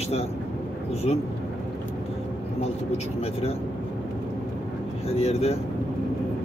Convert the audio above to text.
Da uzun, 16,5 metre. Her yerde.